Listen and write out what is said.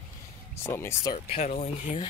So let me start pedaling here.